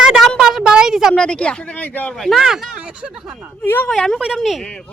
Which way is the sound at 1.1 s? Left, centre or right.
Centre.